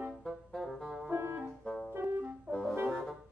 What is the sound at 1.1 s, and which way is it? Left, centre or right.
Music, right.